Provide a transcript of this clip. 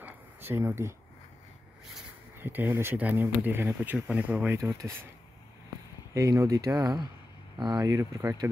সেই নদী, এটা হলো সেই দানিউব নদী। এখানে প্রচুর পানি প্রবাহিত হতেছে। এই নদীটা ইউরোপের কয়েকটা।